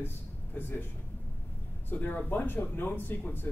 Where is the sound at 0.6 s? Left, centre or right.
Left.